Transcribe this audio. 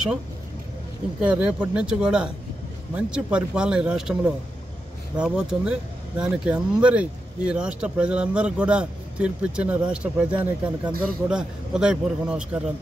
ఇంకా రేపటి నుంచి కూడా మంచి పరిపాలన ఈ రాష్ట్రంలో రాబోతుంది. దానికి అందరి ఈ రాష్ట్ర ప్రజలందరూ కూడా తీర్పిచ్చిన రాష్ట్ర ప్రజానీకానికి అందరూ కూడా హృదయపూర్వక నమస్కారాలు.